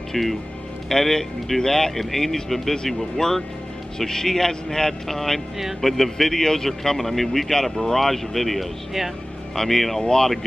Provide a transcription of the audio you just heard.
To edit and do that, and Amy's been busy with work, so she hasn't had time. Yeah. But the videos are coming. I mean, we got a barrage of videos. Yeah. I mean, a lot of